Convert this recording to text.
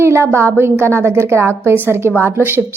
ఇలా బాబు ఇంకా నా దగ్గరికి రాకపోయేసరికి వార్డులో షిఫ్ట్.